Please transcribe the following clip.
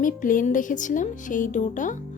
আমি প্লেন রেখেছিলাম, সেই ডোটা।